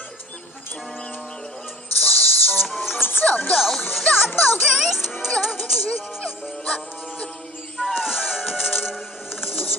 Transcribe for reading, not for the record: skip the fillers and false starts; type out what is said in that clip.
Oh no, not Pokers!